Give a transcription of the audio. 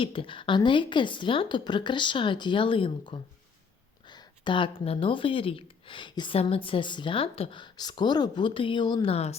Діти, а на яке свято прикрашають ялинку? Так, на Новий рік. І саме це свято скоро буде і у нас.